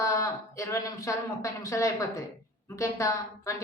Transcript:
20 నిమిషాలు, 30 నిమిషాలు అయిపోతుంది. ఇంకెంత? 20.